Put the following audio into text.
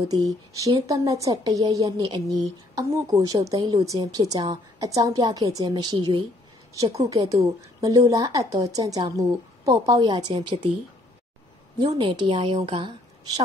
သည်ယင်းသတ်မှတ်ချက်တရက်ရက်နှင့်အညီအမှုကိုရုပ်သိမ်းလိုခြင်းဖြစ်ကြောင်းအကြောင်းပြခဲ့ခြင်းမရှိ၍ယခုကဲ့သို့မလိုလားအပ်သောကြန့်ကြာမှုပေါ်ပေါက်ရခြင်းဖြစ်သည်။မြို့နယ်တရားရုံးက။